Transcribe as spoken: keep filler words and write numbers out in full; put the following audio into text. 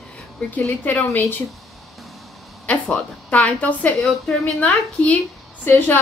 Porque literalmente é foda, tá? Então, se eu terminar aqui, seja.